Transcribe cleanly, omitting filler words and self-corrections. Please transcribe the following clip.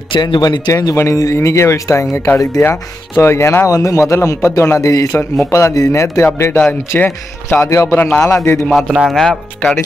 Change பண்ணி change பண்ணி இன்றைக்கே வச்சுட்டாங்க கடைசியாக. ஸோ ஏன்னா வந்து முதல்ல 31ஆம் தேதி, ஸோ 30ஆம் தேதி நேற்று அப்டேட் ஆகிருந்துச்சு. ஸோ அதுக்கப்புறம் 4ஆம் தேதி மாற்றினாங்க. கடைசி.